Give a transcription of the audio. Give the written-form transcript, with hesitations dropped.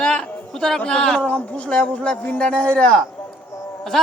কোথায় কোন রকম ফুসলে ফুসলে পিন্ডা নে হেরা।